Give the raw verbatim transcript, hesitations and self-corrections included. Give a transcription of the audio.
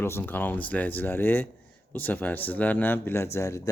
Olsun kanalın izləyiciləri. Bu səfər sizlərlə Biləcəridə.